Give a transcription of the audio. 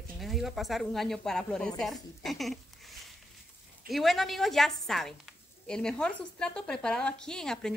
Con eso iba a pasar un año para florecer. Y bueno, amigos, ya saben, el mejor sustrato preparado aquí en Aprendiendo.